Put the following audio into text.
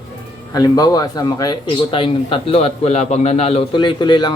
Halimbawa, sa makaikot tayo ng tatlo at wala pang nanalo, tuloy-tuloy lang.